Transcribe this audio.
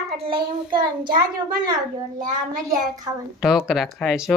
એટલે એમ કહેવાનું જાજુ બનાવજો, એટલે આ મજા આવે ખાવાની. ઢોકળા ખાય છો.